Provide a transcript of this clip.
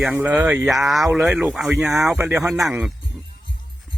ยงเลย ยาวเลยลูก เอายาวไป เดี๋ยวเฮานั่ง